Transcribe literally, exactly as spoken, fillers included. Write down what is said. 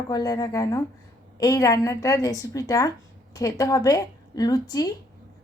করলে না কেন, এই রান্নাটার রেসিপিটা খেতে হবে লুচি।